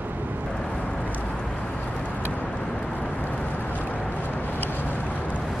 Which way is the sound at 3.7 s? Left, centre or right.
Left.